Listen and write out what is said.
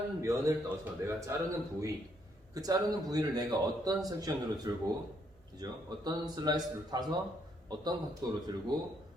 면을 떠서 내가 자르는 부위, 그 자르는 부위를 내가 어떤 섹션으로 들고, 그죠? 어떤 슬라이스를 타서 어떤 각도로 들고.